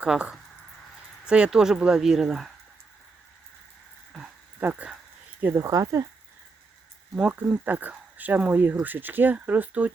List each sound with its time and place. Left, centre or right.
0.0 s speech: centre
4.1 s dog: centre
4.6 s speech: right
5.5 s speech: right
7.2 s speech: right